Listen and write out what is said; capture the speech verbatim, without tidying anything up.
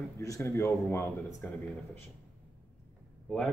You're just gonna be overwhelmed and it's gonna be inefficient. The lab